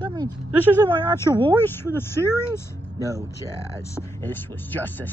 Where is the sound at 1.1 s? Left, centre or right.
Centre.